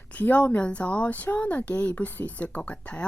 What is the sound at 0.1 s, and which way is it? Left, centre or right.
Speech, left.